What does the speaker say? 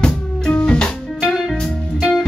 (no speech)